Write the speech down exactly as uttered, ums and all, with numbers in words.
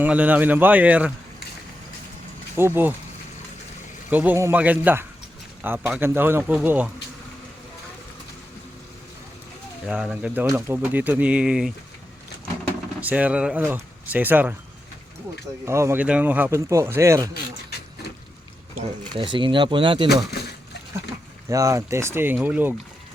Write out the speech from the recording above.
Ano namin ng buyer. Kubo. Kubo ng maganda. Napakaganda ho ng kubo oh. Yan, ang ganda ho ng kubo dito ni Sir ano, Cesar. Oh, magandang hapon po, sir. Oh, testingin nga po natin oh. Yan, testing, hulog.